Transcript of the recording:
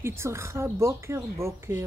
היא צריכה בוקר בוקר.